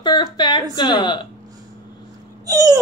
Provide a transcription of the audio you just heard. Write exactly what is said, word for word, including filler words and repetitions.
Perfecta.